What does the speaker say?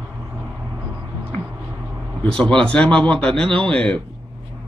O pessoal fala assim, ah, é má vontade. Não é não, é.